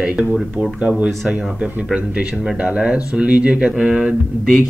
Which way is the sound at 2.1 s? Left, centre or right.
Right.